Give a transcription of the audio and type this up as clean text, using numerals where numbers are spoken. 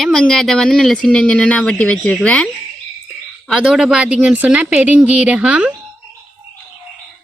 வெங்காயத்தை வந்து நல்ல சின்ன சின்னதாக வெட்டி வச்சிருக்கிறேன். அதோட பார்த்தீங்கன்னு சொன்னால் பெருஞ்சீரகம்.